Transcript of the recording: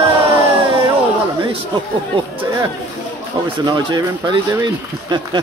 Oh, what a miss. Oh dear. What was the Nigerian player doing?